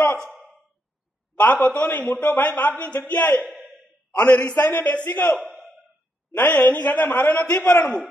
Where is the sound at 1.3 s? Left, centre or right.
Left.